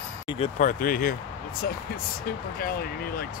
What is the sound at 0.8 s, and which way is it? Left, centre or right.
Speech, left.